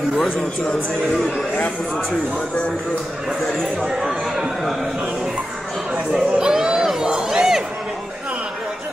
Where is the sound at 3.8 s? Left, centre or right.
Centre.